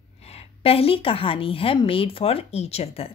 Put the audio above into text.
पहली कहानी है made for each other.